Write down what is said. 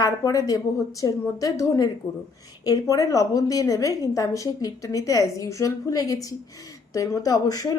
তারপরে দেবো হচ্ছে এর মধ্যে ধনের গুঁড়ো। এরপরে লবণ দিয়ে নেবে, কিন্তু আমি সেই ক্লিপটা নিতে অ্যাজ ইউজুয়াল ভুলে গেছি। তো এর মধ্যে অবশ্যই।